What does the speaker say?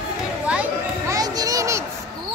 Why did he need school?